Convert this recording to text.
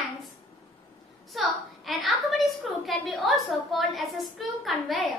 So, an Archimedes screw can be also called as a screw conveyor.